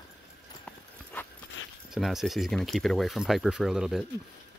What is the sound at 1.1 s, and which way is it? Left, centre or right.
Dog, centre.